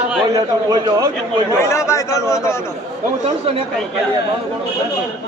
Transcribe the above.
બોલો, તું બોલો, તું બોલો. હું 391 ખાલી 92.